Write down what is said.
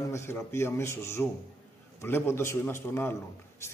Κάνουμε θεραπεία μέσω Zoom, βλέποντας ο ένας τον άλλον.